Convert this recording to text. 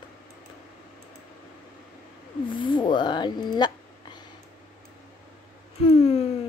Voilà.